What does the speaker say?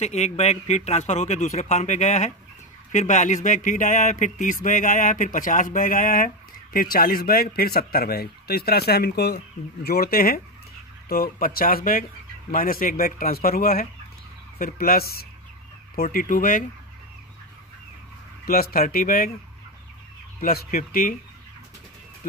एक bag feed transfer होकर दूसरे फार्म पे गया है, फिर 42 बैग फीड आया है, फिर 30 बैग आया है, फिर 50 बैग आया है, फिर 40 बैग, फिर 70 बैग। तो इस तरह से हम इनको जोड़ते हैं। तो 50 bag minus एक बैग ट्रांसफ़र हुआ है, फिर plus 42 bag, plus 30 bag, plus 50।